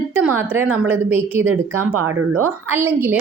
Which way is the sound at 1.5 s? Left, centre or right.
Right.